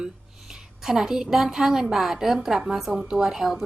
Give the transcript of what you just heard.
ขณะที่ด้านค่าเงินบาทเริ่มกลับมาทรงตัวแถว